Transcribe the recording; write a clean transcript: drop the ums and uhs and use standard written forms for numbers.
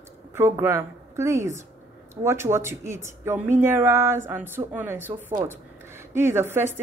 program. Please watch what you eat, your minerals and so on and so forth. This is the first.